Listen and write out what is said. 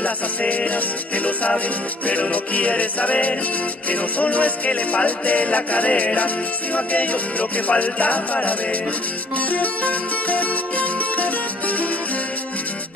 Las aceras que lo sabe, pero no quiere saber que no solo es que le falte la cadera, sino aquello lo que falta para ver.